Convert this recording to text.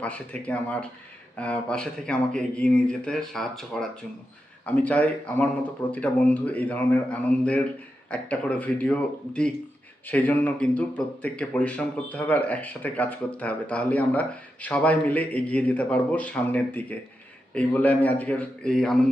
পাশে থেকে আমাকে এগিয়ে নিয়ে যেতে সাহায্য করার জন্য। আমি চাই আমার মতো প্রতিটা বন্ধু এই ধরনের আনন্দের একটা করে ভিডিও দিক, সেই জন্য কিন্তু প্রত্যেককে পরিশ্রম করতে হবে আর একসাথে কাজ করতে হবে, তাহলেই আমরা সবাই মিলে এগিয়ে যেতে পারবো সামনের দিকে। এই বলে আমি আজকের এই আনন্দ।